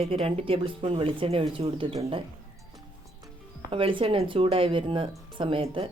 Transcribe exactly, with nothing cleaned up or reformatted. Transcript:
രണ്ട് table spoon വെളിച്ചെണ്ണ ഒഴിച്ചു കൊടുത്തിട്ടുണ്ട്. ആ വെളിച്ചെണ്ണ ചൂടായി വരുന്ന സമയത്ത്.